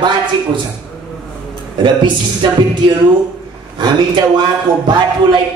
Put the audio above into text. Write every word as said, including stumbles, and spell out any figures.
बाँचेको छ। र विशिष्ट व्यक्तिहरू हामी त उहाँको बाटोलाई।